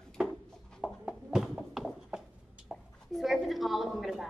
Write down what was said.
I swear if it's an olive, I'm gonna die.